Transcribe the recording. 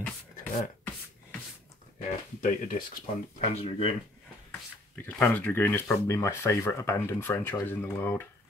Look at that. Yeah, data discs, Panzer Dragoon. Because Panzer Dragoon is probably my favourite abandoned franchise in the world.